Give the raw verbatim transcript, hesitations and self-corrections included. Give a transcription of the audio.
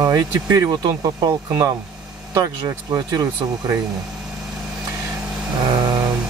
И теперь вот он попал к нам. Также эксплуатируется в Украине.